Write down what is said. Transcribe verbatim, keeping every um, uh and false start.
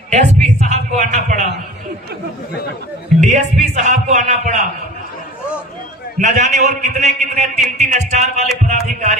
SP साहब को आना पड़ा, डीएसपी साहब को आना पड़ा, न जाने और कितने कितने तीन तीन स्टार वाले पदाधिकारी।